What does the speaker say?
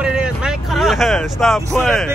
What it is, man. Cut up. Yeah, stop playing.